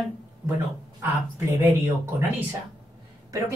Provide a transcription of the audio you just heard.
Bueno, a Pleberio con Alisa, pero ¿qué